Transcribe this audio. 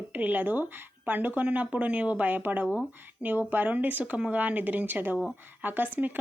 తొట్రిల్లదు. పండుకొనున్నప్పుడు నీవు భయపడవు. నీవు పరుండి సుఖముగా నిద్రించెదవు. ఆకస్మిక.